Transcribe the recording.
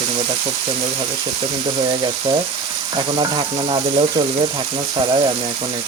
কুমড়োটা খুব সুন্দরভাবে সেদ্ধ কিন্তু হয়ে গেছে। এখন আর ঢাকনা না দিলেও চলবে, ঢাকনা ছাড়াই আমি এখন।